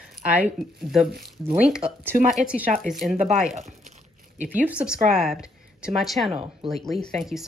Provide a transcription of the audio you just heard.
The link to my Etsy shop is in the bio. If you've subscribed to my channel lately, thank you so